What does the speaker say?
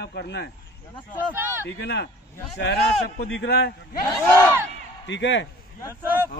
करना है, ठीक है ना? चेहरा सबको दिख रहा है, ठीक है?